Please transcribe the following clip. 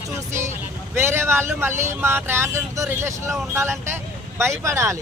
చూసి వేరే వాళ్ళు మళ్ళీ మా ట్రాన్స్జెండర్తో రిలేషన్లో ఉండాలంటే భయపడాలి.